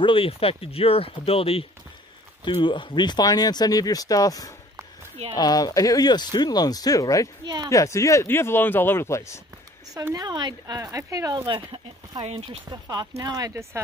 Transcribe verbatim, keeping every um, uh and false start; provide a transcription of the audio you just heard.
Really affected your ability to refinance any of your stuff. Yeah. Uh, you have student loans too, right? Yeah. Yeah, so you have, you have loans all over the place. So now I, uh, I paid all the high interest stuff off. Now I just have